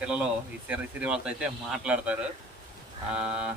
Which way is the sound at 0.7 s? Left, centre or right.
Centre.